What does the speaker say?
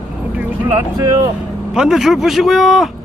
줄 놔주세요. 반대 줄 푸시고요.